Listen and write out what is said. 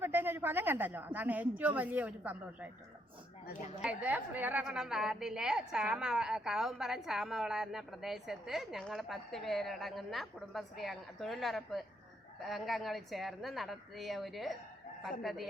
ഒരു ഫലം കണ്ടല്ലോ, അതാണ് ഏറ്റവും വലിയ ഒരു സന്തോഷമായിട്ടുള്ളത്. ഇത് പുളിയറകുളം വാർഡിലെ കാവുമ്പുറം ചാമവിള എന്ന പ്രദേശത്ത് ഞങ്ങൾ 10 പേരടങ്ങുന്ന കുടുംബശ്രീ തൊഴിലുറപ്പ് അംഗങ്ങൾ ചേർന്ന് നടത്തിയ ഒരു പദ്ധതി.